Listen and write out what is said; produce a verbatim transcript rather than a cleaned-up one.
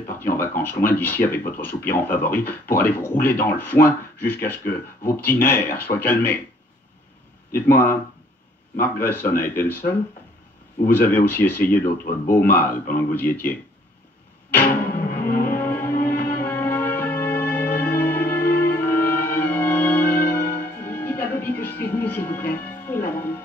Parti en vacances loin d'ici avec votre soupirant favori pour aller vous rouler dans le foin jusqu'à ce que vos petits nerfs soient calmés. Dites-moi, Mark Grayson a été le seul? Ou vous avez aussi essayé d'autres beaux mâles pendant que vous y étiez? Dites à Bobby que je suis venue, s'il vous plaît. Oui, madame.